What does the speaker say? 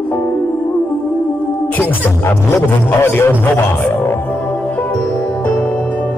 Kingston Unlimited Audio Mobile.